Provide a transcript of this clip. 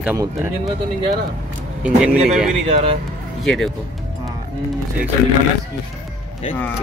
का मुद्दा है। इंजन में तो नहीं जा रहा, इंजन में नहीं जा रहा है। ये देखो। हाँ।